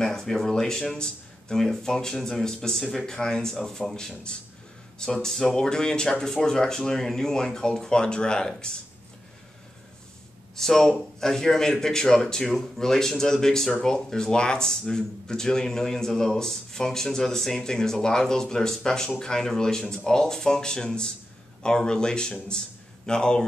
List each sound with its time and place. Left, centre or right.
0.0 s speech: centre
10.5 s speech: centre